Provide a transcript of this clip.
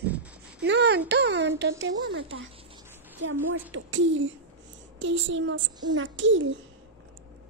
No, tonto, te voy a matar. Ya muerto, kill. Ya hicimos una kill.